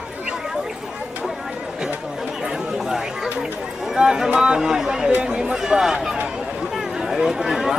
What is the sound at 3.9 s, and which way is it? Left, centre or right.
Speech, centre.